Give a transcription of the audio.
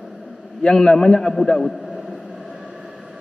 yang namanya Abu Daud.